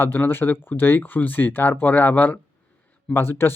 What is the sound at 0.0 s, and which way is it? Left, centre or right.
Speech, left.